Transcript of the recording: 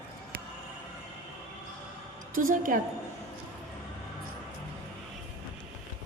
तुझा क्या?